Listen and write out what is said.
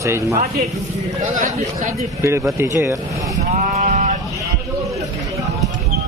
સાઈઝમાં પીળી પત્તી છે.